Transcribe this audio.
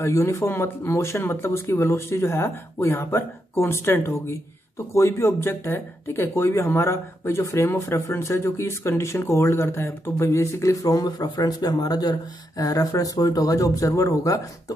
Uniform motion मतलब उसकी velocity जो है वो यहाँ पर कांस्टेंट होगी। तो कोई भी ऑब्जेक्ट है, ठीक है, कोई भी हमारा भाई जो frame of reference है जो कि इस कंडीशन को होल्ड करता है, तो basically frame of reference पे हमारा जो रेफरेंस पॉइंट होगा, जो ऑब्जर्वर होगा, तो।